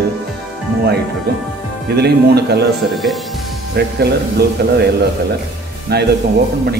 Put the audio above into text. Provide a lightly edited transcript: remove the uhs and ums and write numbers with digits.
Move ஆகிட்டு இருக்கும். இதுலேயும் 3 கலர்ஸ் இருக்குது, red colour, blue colour, yellow colour. நான் இதை இப்போ ஓப்பன் பண்ணி